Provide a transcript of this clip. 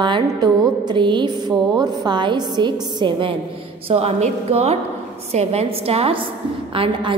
1, 2, 3, 4, 5, 6, 7. So Amit got 7 stars and